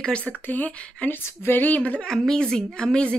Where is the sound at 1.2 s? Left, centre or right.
Left.